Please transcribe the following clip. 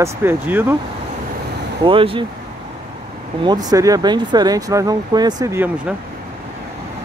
Perdido, hoje o mundo seria bem diferente, nós não conheceríamos, né?